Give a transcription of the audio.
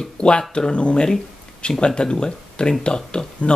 Quattro numeri: 52, 38,